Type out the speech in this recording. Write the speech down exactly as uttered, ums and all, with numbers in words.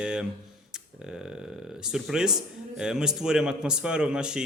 Е, сюрприз. Е, Ми створюємо атмосферу в нашій.